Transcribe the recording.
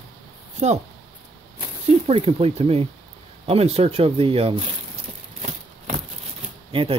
So, seems pretty complete to me. I'm in search of the anti.